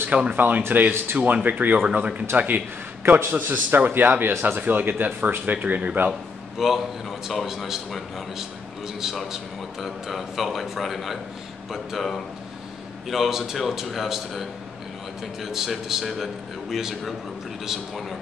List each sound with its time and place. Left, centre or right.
0.1 s speech: right
0.4 s a man's voice: right
6.6 s a man's voice: centre
15.4 s a man's voice: centre